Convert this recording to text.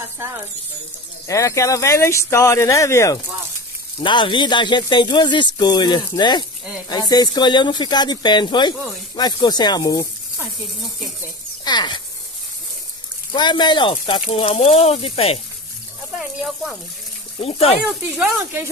É aquela velha história, né, viu? Na vida a gente tem duas escolhas, né? É, aí você escolheu não ficar de pé, não foi? Foi. Mas ficou sem amor. Mas ele não fiquei de pé. Ah. Qual é melhor? Ficar com amor ou de pé? Rapaz, melhor com amor. Então. Aí o tijolo, quem